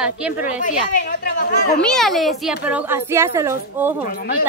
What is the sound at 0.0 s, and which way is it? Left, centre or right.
Speech, centre.